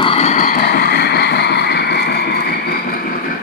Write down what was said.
(no speech)